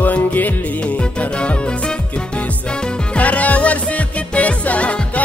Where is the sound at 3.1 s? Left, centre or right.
Left.